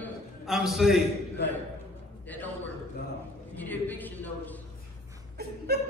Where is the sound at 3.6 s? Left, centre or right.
Centre.